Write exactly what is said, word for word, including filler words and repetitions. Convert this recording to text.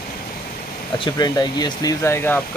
अच्छी प्रिंट आएगी। ये स्लीव्स आएगा आपका।